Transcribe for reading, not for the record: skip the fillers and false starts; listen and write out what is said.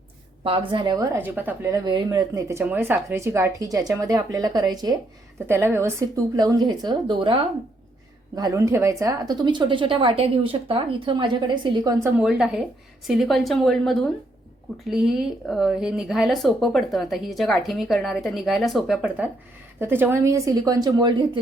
पाक झाल्यावर अजिबात आपल्याला वेळ मिळत नाही, त्याच्यामुळे साखरेची गाठ ही ज्याच्यामध्ये आपल्याला करायची आहे तर त्याला व्यवस्थित तूप लावून घ्यायचं, दोरा घालून ठेवायचा. आता तुम्ही छोट्या छोट्या वाट्या घेऊ शकता. इथं माझ्याकडे सिलिकॉनचा मोल्ड आहे. सिलिकॉनच्या मोल्डमधून कुठलीही हे निघायला सोपं पडतं. आता ही ज्या गाठी मी करणार आहे त्या निघायला सोप्या पडतात, तर त्याच्यामुळे मी हे सिलिकॉनचे मोल्ड घेतले.